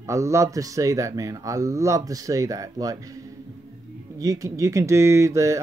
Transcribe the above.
I love to see that, man. I love to see that. Like, you can do the